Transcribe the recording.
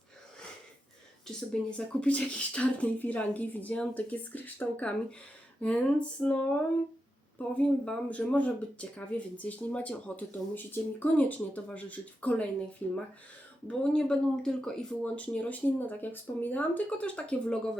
Czy sobie nie zakupić jakiejś czarnej firanki? Widziałam takie z kryształkami, więc no powiem Wam, że może być ciekawie, więc jeśli macie ochotę, to musicie mi koniecznie towarzyszyć w kolejnych filmach, bo nie będą tylko i wyłącznie roślinne, tak jak wspominałam, tylko też takie vlogowe.